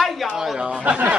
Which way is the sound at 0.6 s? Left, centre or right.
Right.